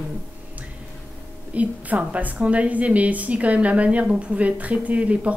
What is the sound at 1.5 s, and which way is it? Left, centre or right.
A woman's voice, right.